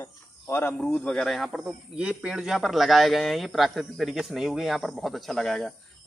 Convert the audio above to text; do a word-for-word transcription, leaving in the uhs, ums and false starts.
और अमरूद वगैरह यहाँ पर। तो ये पेड़ जो यहाँ पर लगाए गए हैं ये प्राकृतिक तरीके से नहीं उगे, यहाँ पर बहुत अच्छा लगाया गया।